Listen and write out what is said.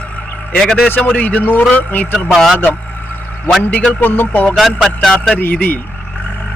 ഏകദേശം ഒരു 200 മീറ്റർ ഭാഗം വണ്ടികൾക്കൊന്നും പോകാൻ പറ്റാത്ത രീതിയിൽ.